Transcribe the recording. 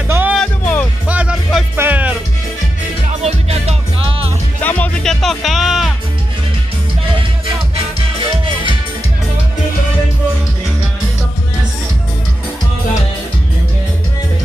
Doido, moço? Faz a hora que eu espero. Se a música é tocar. Se a música é tocar. Se a música é tocar, acabou.